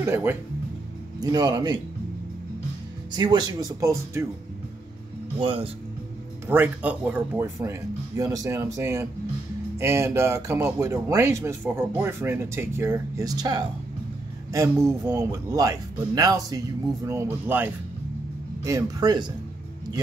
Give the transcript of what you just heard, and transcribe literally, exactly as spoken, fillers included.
That way. You know what I mean? See, what she was supposed to do was break up with her boyfriend. You understand what I'm saying? And uh, come up with arrangements for her boyfriend to take care of his child and move on with life. But now, see, you moving on with life in prison. You